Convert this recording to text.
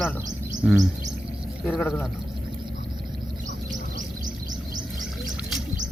കയറി കിടക്കുന്നുണ്ടോ?